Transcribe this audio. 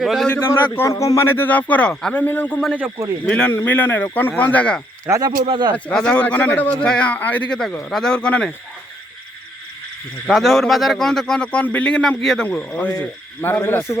বলতেছি তোমরা কোন কোম্পানিতে জব করো? আমরা মিলন কোম্পানি জব করি। মিলনের কোন কোন জায়গা? রাজাপুর বাজার। রাজাপুর কোনানে? এদিকে থাকো, রাজাপুর কোনানে? রাজাপুর বাজারে কোন কোন কোন বিল্ডিং এর নাম কি তোমাকে অফিসে? মার্বেলাস।